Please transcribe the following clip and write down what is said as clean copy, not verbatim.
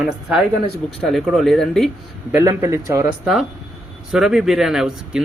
మన Sai Ganesh book stall ఎక్కడో లేదండి, బెల్లంపల్లి చౌరస్తా సురభి బిర్యానీ హౌస్ కింద.